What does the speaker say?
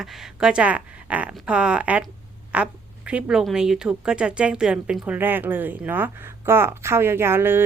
ก็จะ พอแอดอัพคลิปลงใน YouTube ก็จะแจ้งเตือนเป็นคนแรกเลยเนาะก็เข้ายาวๆเลย